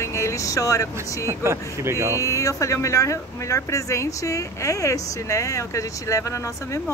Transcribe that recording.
Ele chora contigo. Que legal. E eu falei, o melhor presente é este, né? É o que a gente leva na nossa memória.